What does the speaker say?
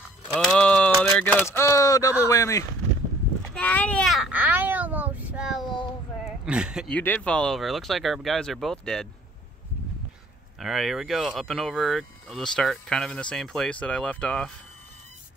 Oh, there it goes. Oh, double whammy. Daddy, I almost fell over. You did fall over. Looks like our guys are both dead. All right, here we go. Up and over. I'll just start kind of in the same place that I left off.